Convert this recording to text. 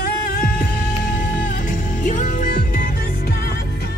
You will never stop.